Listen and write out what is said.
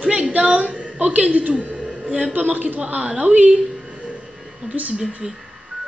Crackdown, aucun du tout. Il n'y a même pas marqué 3. Ah là oui. En plus, c'est bien fait.